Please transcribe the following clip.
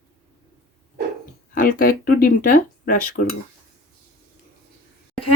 হালকা একটু ডিমটা ব্রাশ করব।